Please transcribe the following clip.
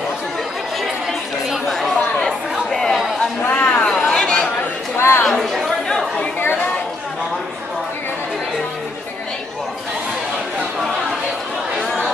Wow. Wow. You hear that? You hear that?